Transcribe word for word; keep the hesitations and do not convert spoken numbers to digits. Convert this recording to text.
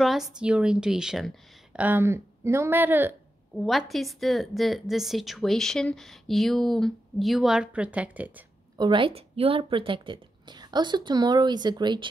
Trust your intuition. Um, no matter what is the, the, the situation, you, you are protected. All right? You are protected. Also, tomorrow is a great